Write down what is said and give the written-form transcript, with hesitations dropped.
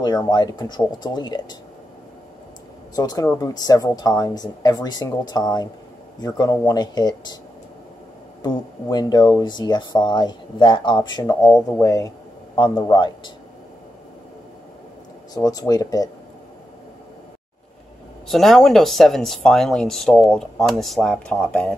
Earlier, and why I had to control delete it. So it's going to reboot several times, and every single time you're going to want to hit boot Windows EFI, that option all the way on the right. So let's wait a bit. So now Windows 7's finally installed on this laptop, and